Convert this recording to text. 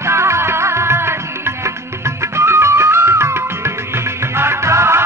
ही नहीं।